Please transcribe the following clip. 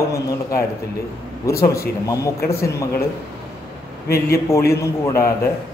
എന്നുള്ള കാര്യത്തിൽ ഒരു സംശയമില്ല. മമ്മൂക്കയുടെ സിനിമകൾ വലിയ പൊളിയൊന്നും കൂടാതെ.